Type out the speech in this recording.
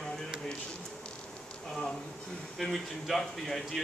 Around innovation. Then we conduct the idea.